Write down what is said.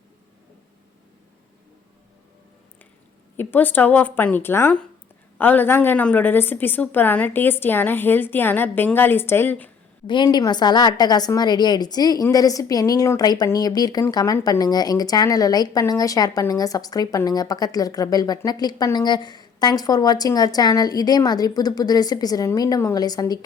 இப்போது stove off பண்ணிக்கலாம். அவ்வளோதாங்க, நம்மளோட ரெசிபி சூப்பரான டேஸ்டியான ஹெல்த்தியான பெங்காலி ஸ்டைல் பேண்டி மசாலா அட்டகாசமாக ரெடி ஆகிடுச்சு. இந்த ரெசிபியை நீங்களும் ட்ரை பண்ணி எப்படி இருக்குன்னு கமெண்ட் பண்ணுங்கள். எங்கள் சேனலை லைக் பண்ணுங்கள், ஷேர் பண்ணுங்கள், சப்ஸ்கிரைப் பண்ணுங்கள். பக்கத்தில் இருக்கிற பெல் பட்டனை கிளிக் பண்ணுங்கள். Thanks for வாட்சிங் our channel. இதே மாதிரி புது புது ரெசிபிஸுடன் மீண்டும் உங்களை சந்திக்கிறேன்.